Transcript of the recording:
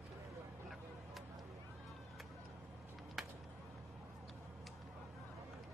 No.